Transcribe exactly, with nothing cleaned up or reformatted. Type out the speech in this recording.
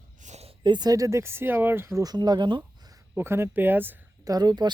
এই সাইডে দেখছি আবার রসুন লাগানো, ওখানে পেঁয়াজ, তারও পাশে।